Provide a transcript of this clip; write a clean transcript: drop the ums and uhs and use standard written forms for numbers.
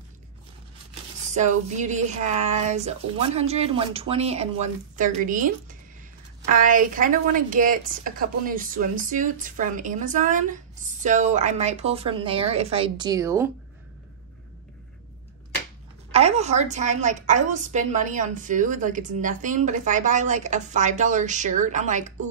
So beauty has 100, 120, and 130. I kind of want to get a couple new swimsuits from Amazon, so I might pull from there if I do. I have a hard time, like, I will spend money on food like it's nothing, but if I buy like a $5 shirt, I'm like, ooh,